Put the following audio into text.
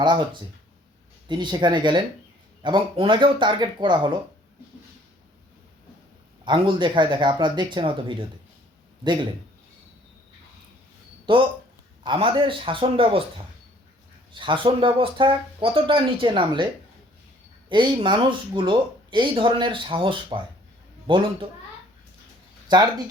মারা হচ্ছে, তিনি সেখানে গেলেন এবং ওনাকেও টার্গেট করা হলো, আঙুল দেখায় দেখায়। আপনারা দেখছেন হয়তো ভিডিওতে দেখলেন। তো আমাদের শাসন ব্যবস্থা কতটা নিচে নামলে এই মানুষগুলো এই ধরনের সাহস পায় বলুন তো? চারদিকে।